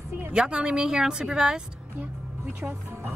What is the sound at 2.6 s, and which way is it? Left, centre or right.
Speech, right.